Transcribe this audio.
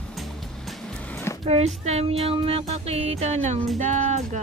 First time niyang makakita ng dagat.